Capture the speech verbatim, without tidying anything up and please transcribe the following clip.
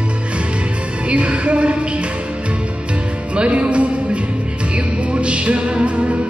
І Харків, Маріуполь, і Буча.